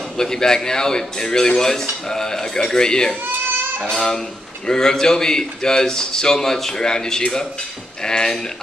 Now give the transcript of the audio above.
Looking back now, it really was a great year. Rav Dovi does so much around yeshiva, and